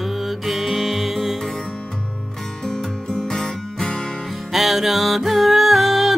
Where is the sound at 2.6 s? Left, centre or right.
Centre.